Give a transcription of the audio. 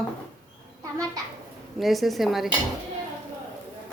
టమాటా. వేసేసే మరి.